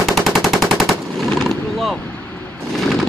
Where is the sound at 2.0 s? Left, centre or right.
Left.